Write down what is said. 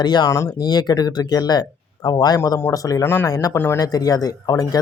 சரியா ஆனந்த், நீயே கேட்டுக்கிட்டு இருக்கேல்ல, அவள் வாயை மொதல் மூட சொல்லி, இல்லைன்னா நான் என்ன பண்ணுவேனே தெரியாது. அவளை இங்கே.